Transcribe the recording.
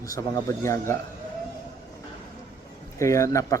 Sa mga banyaga. Kaya